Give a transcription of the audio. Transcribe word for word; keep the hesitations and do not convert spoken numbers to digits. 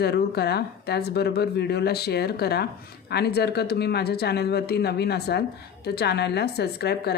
जरूर करा, त्याचबरोबर व्हिडिओला शेअर करा आणि जर का तुम्ही माझ्या चॅनलवरती नवीन असाल तर चॅनलला सबस्क्राईब करा.